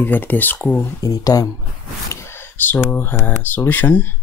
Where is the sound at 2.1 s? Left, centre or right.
Left.